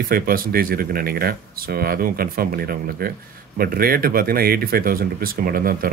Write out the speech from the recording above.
5% இருக்குன்னு நினைக்கிறேன். ஸோ அதுவும் கன்ஃபார்ம் பண்ணிடுறேன் உங்களுக்கு. பட் ரேட்டு பார்த்தீங்கன்னா 85,000 ருபீஸ்க்கு மட்டும் தான் தரோம்.